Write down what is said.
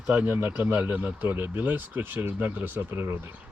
Вітання на каналі Анатолія Білецького "Чарівна краса природи".